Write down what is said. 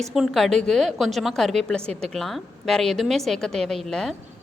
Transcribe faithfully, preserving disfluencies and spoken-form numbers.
Spoon கடுகு, கொஞ்சமாக கருவேப்பிலை சேர்த்துக்கலாம். வேறு எதுவுமே சேர்க்க தேவையில்லை.